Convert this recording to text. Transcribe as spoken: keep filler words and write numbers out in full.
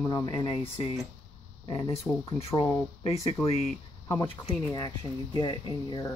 Aluminum N A C, and this will control basically how much cleaning action you get in your